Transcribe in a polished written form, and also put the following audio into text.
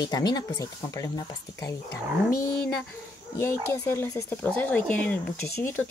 Vitamina, pues hay que comprarles una pastica de vitamina y hay que hacerles este proceso. Ahí tienen el buchecito.